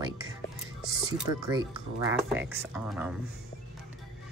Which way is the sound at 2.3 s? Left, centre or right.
Centre.